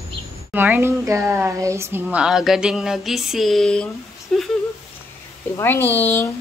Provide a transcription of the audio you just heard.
Morning, guys! May maaga ding nagising. Good morning!